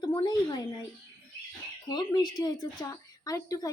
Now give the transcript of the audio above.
তো মনেই হয় নাই। খুব মিষ্টি হয়েছে চা, আরেকটু খাই।